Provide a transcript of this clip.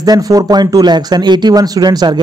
Than 4.2 lakhs and 81 students are